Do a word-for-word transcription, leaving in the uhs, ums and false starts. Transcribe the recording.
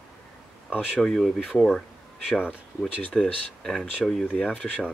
I'll show you a before shot, which is this, and show you the after shot.